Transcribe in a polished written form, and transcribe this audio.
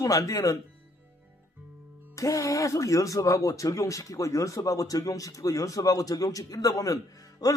난 뒤에는 계속 연습하고 적용시키고 연습하고 적용시키고 연습하고 적용시키고 이러다 보면 어느